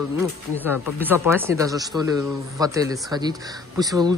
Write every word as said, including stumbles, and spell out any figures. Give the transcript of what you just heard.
Ну, не знаю, побезопаснее даже, что ли, в отеле сходить. Пусть вы